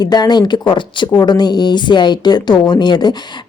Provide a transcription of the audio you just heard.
ഇതാണ് എനിക്ക് കുറച്ച് കൂടെ ഒന്ന് ഈസി ആയിട്ട് തോന്നിയത്.